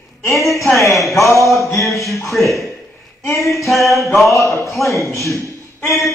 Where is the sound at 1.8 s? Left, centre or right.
Centre.